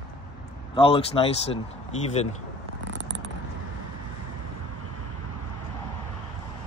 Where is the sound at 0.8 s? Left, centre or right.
Centre.